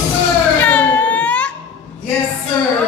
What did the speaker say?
Yes, sir.